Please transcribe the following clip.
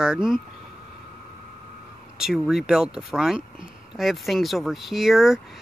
Garden to rebuild the front. I have things over here.